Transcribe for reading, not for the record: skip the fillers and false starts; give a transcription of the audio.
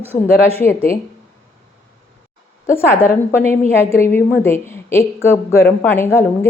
सुंदर अशी येते. तर साधारणपणे मी ह्या ग्रेव्हीमध्ये 1 कप गरम पाणी घालून.